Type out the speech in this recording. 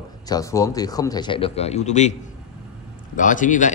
Trở xuống thì không thể chạy được YouTube. Đó, chính vì vậy.